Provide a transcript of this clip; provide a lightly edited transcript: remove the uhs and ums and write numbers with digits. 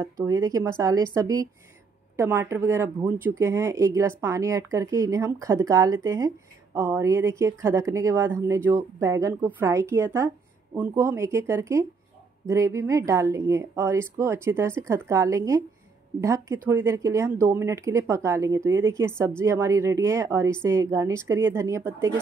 तो ये देखिए मसाले सभी टमाटर वगैरह भून चुके हैं। एक गिलास पानी ऐड करके इन्हें हम खदका लेते हैं। और ये देखिए खदकने के बाद हमने जो बैगन को फ्राई किया था उनको हम एक एक करके ग्रेवी में डाल लेंगे और इसको अच्छी तरह से खदका लेंगे। ढक के थोड़ी देर के लिए हम 2 मिनट के लिए पका लेंगे। तो ये देखिए सब्ज़ी हमारी रेडी है और इसे गार्निश करिए धनिया पत्ते के।